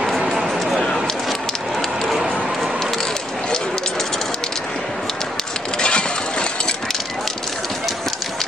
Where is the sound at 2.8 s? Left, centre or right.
Centre.